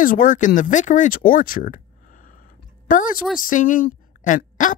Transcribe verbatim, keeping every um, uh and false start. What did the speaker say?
His work in the vicarage orchard. Birds were singing and